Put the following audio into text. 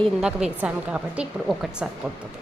ఇందాక వేసాము కాబట్టి ఇప్పుడు ఒకటి సరిపోతుంది.